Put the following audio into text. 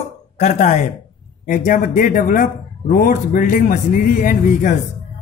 करता है। Example, they develop roads, building, machinery and vehicles.